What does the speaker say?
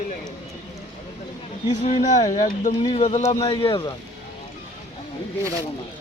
কিছুই নাই, একদম নির্বাচন নাই গিয়ে।